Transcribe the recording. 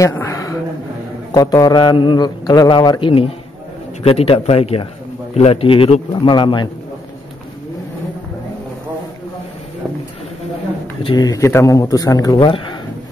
Ya, kotoran kelelawar ini juga tidak baik ya bila dihirup lama-lama. Jadi kita memutuskan keluar.